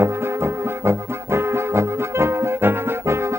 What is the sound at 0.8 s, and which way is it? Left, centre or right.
Brass instrument, right.